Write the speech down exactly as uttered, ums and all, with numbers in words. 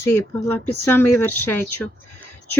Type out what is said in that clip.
Сипала під самий вершечок.